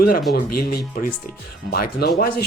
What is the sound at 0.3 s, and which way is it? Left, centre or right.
Speech, left.